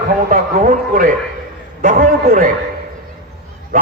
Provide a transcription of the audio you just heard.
ক্ষমতা গ্রহণ করে, দখল করে।